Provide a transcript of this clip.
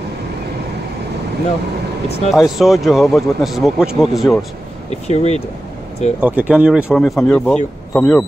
No, it's not. I saw Jehovah's Witnesses book. Which book is yours? If you read the... Okay, can you read for me from your book? From your